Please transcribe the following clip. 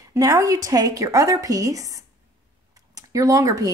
Now you take your other piece, your longer piece,